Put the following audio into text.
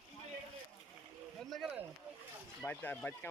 Bike.